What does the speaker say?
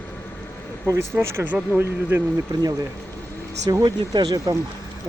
По відстрочках жодної людини не прийняли. Сьогодні теж я там.